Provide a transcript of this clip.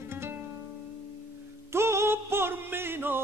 Tú por mí no.